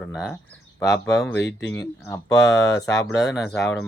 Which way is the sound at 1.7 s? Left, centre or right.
Centre.